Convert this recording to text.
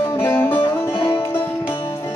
(no speech)